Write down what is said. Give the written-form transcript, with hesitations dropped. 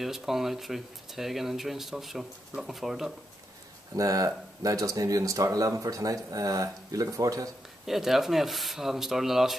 Davis pulling out through fatigue and injury and stuff, so we're looking forward to it. And Nigel's named you in the starting 11 for tonight. You looking forward to it? Yeah, definitely. I haven't started the last